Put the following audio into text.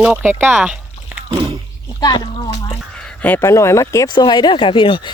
นกให้กา อีกาน้ำรวงไว้ ให้ป้าหน่อยมาเก็บซอยเด้อค่ะพี่น้อง